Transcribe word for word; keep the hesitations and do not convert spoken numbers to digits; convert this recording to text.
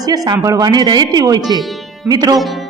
સાંભળવાની રહેતી હોય છે. મિત્રો.